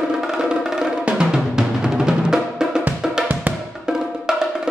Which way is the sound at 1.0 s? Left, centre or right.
Centre.